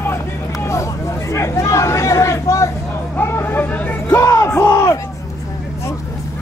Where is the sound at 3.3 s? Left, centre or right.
Left.